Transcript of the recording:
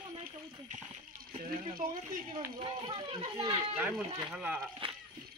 Lai mun ke hala.